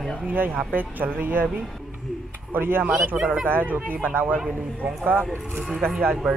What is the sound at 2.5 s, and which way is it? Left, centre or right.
Speech, right.